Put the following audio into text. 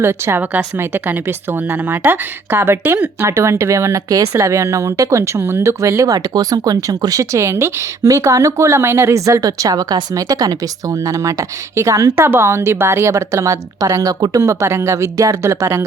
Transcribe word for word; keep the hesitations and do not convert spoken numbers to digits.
వచ్చే అవకాశం అయితే కనిపిస్తూ ఉందన్నమాట. కాబట్టి అటువంటివి ఏమన్నా కేసులు అవి ఏమన్నా ఉంటే కొంచెం ముందుకు వెళ్ళి వాటి కోసం కొంచెం కృషి చేయండి. మీకు అనుకూలమైన రిజల్ట్ వచ్చే అవకాశం అయితే కనిపిస్తూ ఉందన్నమాట. ఇక అంతా బాగుంది. భార్యాభర్తల పరంగా, కుటుంబ పరంగా, విద్యార్థుల పరంగా.